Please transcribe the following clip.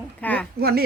ค่ะ งวดนี้